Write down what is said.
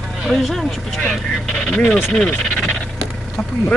Проїжджаємо чи почекаємо? Мінус, мінус. Та поїхали.